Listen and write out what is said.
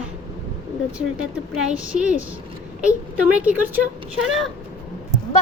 গোসলটা তো প্রায় শেষ। এই তোমরা কি করছো? সরো।